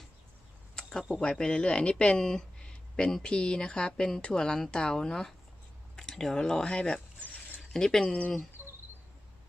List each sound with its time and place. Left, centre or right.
0.8 s a sound: centre
1.1 s speech: centre
7.7 s speech: centre
8.0 s speech: left
8.6 s insect: right